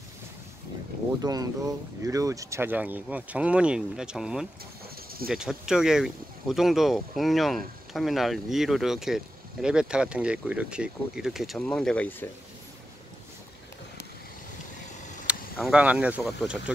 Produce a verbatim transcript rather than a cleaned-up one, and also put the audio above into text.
오동도 유료 주차장이고 정문입니다. 정문. 근데 저쪽에 오동도 공영 터미널 위로 이렇게 엘리베이터 같은 게 있고 이렇게 있고 이렇게 전망대가 있어요. 관광 안내소가 또 저쪽.